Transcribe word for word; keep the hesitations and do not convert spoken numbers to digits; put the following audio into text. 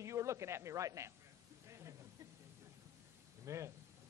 You are looking at me right now. Amen.